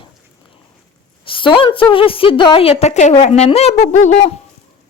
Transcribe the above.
Сонце вже сідає, таке гарне небо було.